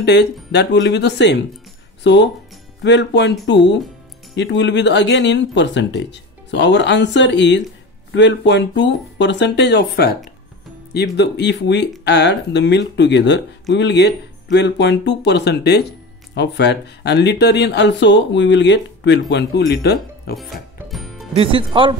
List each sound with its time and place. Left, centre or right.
0.0 s speech: left
20.9 s music: centre
21.4 s speech: right